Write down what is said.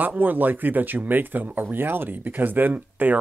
Lot more likely that you make them a reality because then they are